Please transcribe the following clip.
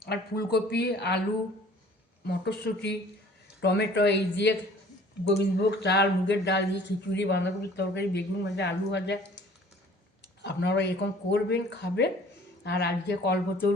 আর ফুলকপি, আলু, মটরশুঁটি, টমেটো এই দিয়ে গোবিন্দভোগ চাল, মুগের ডাল দিয়ে খিচুড়ি, বাঁধাকপির তরকারি, বেগুন ভাজা, আলু ভাজা। আপনারা এরকম করবেন, খাবেন। আর আজকে কল্পতরু।